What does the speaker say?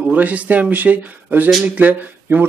Uğraş isteyen bir şey. Özellikle yumurta.